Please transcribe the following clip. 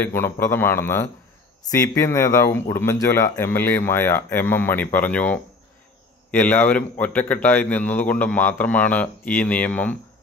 ഗുണപ്രദമാണെന്ന് CPM നേതാവും Udumbanchola MLA-യുമായ MM മണി പറഞ്ഞു. എല്ലാവരും ഒറ്റക്കെട്ടായി നിന്നതുകൊണ്ട് മാത്രമാണ് ഈ നിയമം.